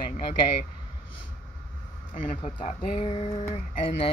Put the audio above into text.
Okay. I'm going to put that there. And then